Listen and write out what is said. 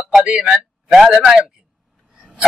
قديما فهذا ما يمكن.